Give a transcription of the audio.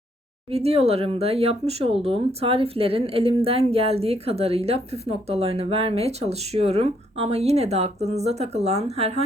Videolarımda yapmış olduğum tariflerin elimden geldiği kadarıyla püf noktalarını vermeye çalışıyorum. Ama yine de aklınıza takılan herhangi